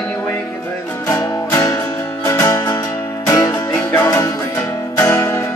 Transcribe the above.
You wake up in the morning, hear the ding dong ring.